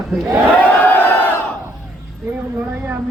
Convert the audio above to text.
আছে। এই লড়াইয়ে আমি।